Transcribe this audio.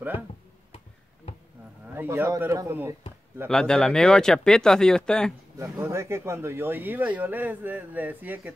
Ajá, y ya, pero como... Las del amigo Chepito, así usted. La cosa es que cuando yo iba, yo le decía que